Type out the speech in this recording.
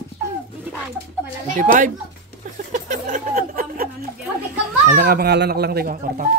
85. 85? Ala ka, mangalanak lang tayo, kwarta.